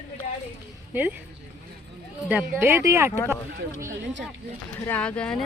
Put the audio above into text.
ఏది? దెబ్బేది అటు రాగానే.